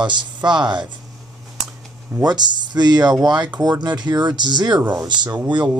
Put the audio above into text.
5. What's the y coordinate here? It's 0, so we'll